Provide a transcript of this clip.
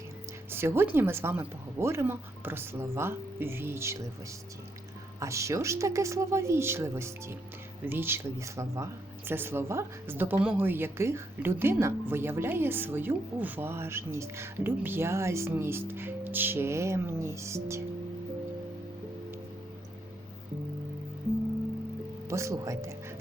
Сьогодні ми з вами поговоримо про слова ввічливості. А що ж таке слова ввічливості? Ввічливі слова – це слова, з допомогою яких людина виявляє свою уважність, люб'язність, чемність. Послухайте.